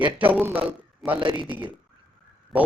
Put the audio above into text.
ഏറ്റവും നല്ല രീതിയിൽ.